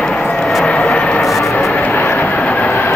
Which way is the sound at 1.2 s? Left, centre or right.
Centre.